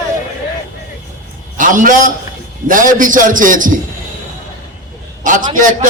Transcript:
আমরা ন্যায় বিচার চেয়েছি। আজকে একটা।